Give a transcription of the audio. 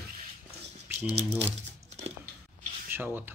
비누, 샤워.